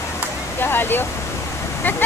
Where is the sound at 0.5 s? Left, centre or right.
Left.